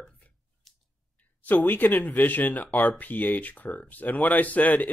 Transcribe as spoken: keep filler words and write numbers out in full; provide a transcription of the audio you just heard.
So we can envision our pH curves. And what I said